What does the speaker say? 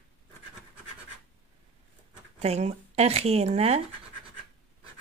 Tenho a rena.